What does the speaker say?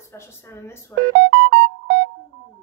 Special sound in this word.